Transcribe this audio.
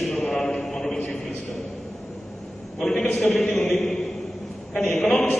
Honorable Chief Minister. Political stability ఉంది, కానీ economic.